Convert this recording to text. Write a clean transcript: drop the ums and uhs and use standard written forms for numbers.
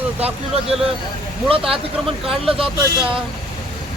दाखविलं गेलं. मुळात अतिक्रमण काढलं जात आहे का?